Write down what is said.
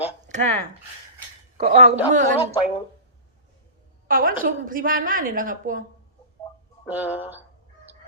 ค่ะ ก็ออก เดี๋ยว เมื่อ ปูลงไป ออกวันศุกร์ที่ผ่านมานี่แหละค่ะปู่ เออ